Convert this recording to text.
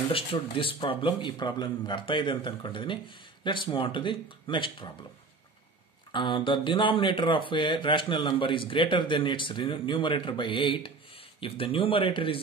Understood this problem. ಈ problem ನಿಮ್ಗೆ ಅರ್ಥ ಇದೆ ಅಂತ ಅನ್ಕೊಂಡಿದ್ದೀನಿ. Let's move on to the next problem. The denominator of a rational number is greater than its numerator by 8. If the numerator is